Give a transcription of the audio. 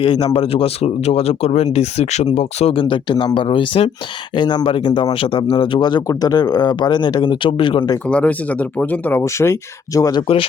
এই নাম্বারে যোগাযোগ করবেন। ডিসক্রিপশন বক্সেও কিন্তু একটি নাম্বার রয়েছে, এই নাম্বারে কিন্তু আমার সাথে আপনারা যোগাযোগ করতে পারেন। এটা কিন্তু 24 ঘন্টায় খোলা রয়েছে। যাদের প্রয়োজন তারা অবশ্যই যোগাযোগ করে।